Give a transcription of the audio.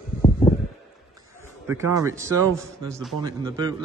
The car itself, there's the bonnet and the boot.